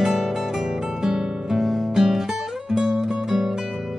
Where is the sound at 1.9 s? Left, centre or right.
Centre.